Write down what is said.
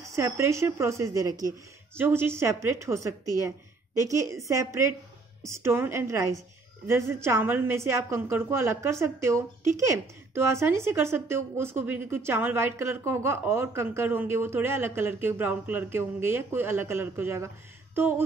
Separation process दे रखी है, जो चीज़ सेपरेट हो सकती है। देखिए separate stone and rice, जैसे चावल में से आप कंकड़ को अलग कर सकते हो, ठीक है, तो आसानी से कर सकते हो उसको भी, क्योंकि चावल वाइट कलर का होगा और कंकड़ होंगे वो थोड़े अलग कलर के, ब्राउन कलर के होंगे या कोई अलग कलर के हो जाएगा। तो।